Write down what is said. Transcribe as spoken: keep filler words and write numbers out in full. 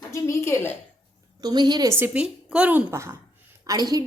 म्हणजे मी केलं आहे, तुम्ही ही रेसिपी करून पहा. आणि ही.